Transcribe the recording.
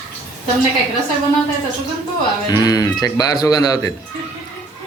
તમને કઈક રસોઈ બનાવતા હોય તો સુગંધ બહુ આવે. છેક બાર સુગંધ આવતી.